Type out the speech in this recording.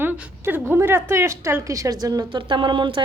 তোর ঘুমের এত স্টাইল কিসের জন্য? তোর তো আমার মন চায়।